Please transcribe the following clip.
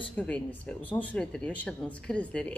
Özgüveniniz ve uzun süredir yaşadığınız krizleri